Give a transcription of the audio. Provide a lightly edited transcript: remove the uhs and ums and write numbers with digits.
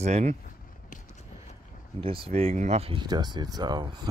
Sinn. Und deswegen mache ich das jetzt auch.